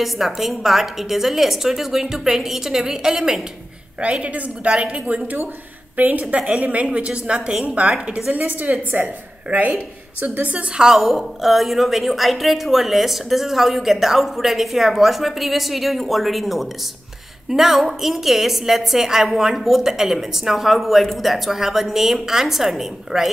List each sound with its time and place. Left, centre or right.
0.0 s a woman's voice: centre
4.0 s a woman's voice: right
8.3 s a woman's voice: right
10.8 s a woman's voice: centre